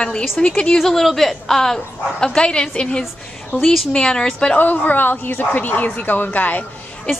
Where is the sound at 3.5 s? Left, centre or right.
Left.